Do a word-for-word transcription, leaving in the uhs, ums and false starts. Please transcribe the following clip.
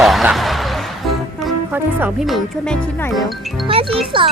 องล่ะ ข้อที่สองพี่หมิงช่วยแม่คิดหน่อยเร็ว ข้อที่ส